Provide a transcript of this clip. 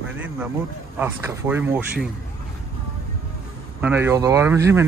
Ин намуд аз қафои мошин. Мана ёдовар мешем.